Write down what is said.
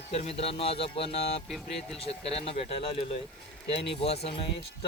शेतकरी मित्रांनो, आज आपण पिंपरी येथील शेतकऱ्यांना भेटायला आलेलो आहे. त्यांनी बॉसने.